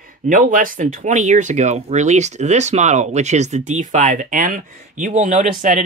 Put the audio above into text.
No less than 20 years ago, released this model, which is the D5M. You will notice that it